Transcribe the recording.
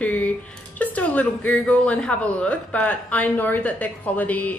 To just do a little Google and have a look, but I know that their quality